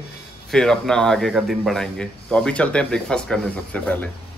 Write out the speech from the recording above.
फिर अपना आगे का दिन बढ़ाएंगे। तो अभी चलते हैं ब्रेकफास्ट करने सबसे पहले।